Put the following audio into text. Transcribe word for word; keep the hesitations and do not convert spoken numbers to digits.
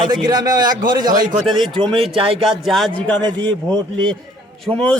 গ্রামে এক ঘরে ক্ষয়ক্ষতি জমির জায়গা যা যেখানে দিয়ে ভোট নিয়ে সমস্ত।